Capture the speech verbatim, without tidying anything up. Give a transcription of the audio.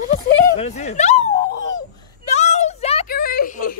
Let us in. Let us in. No! No, Zachary!